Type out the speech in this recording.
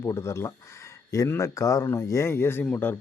போட்டு தரலாம். என்ன காரணம், ஏன் ஏசி மோட்டார்?